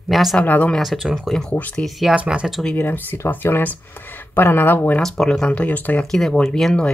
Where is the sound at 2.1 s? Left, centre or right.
Centre.